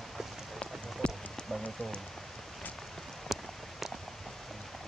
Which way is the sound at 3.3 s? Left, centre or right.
Centre.